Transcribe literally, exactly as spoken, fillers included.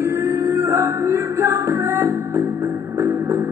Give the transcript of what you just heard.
You hope you comprehend.